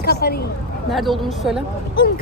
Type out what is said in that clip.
Kapanıyor. Nerede olduğumuzu söyle.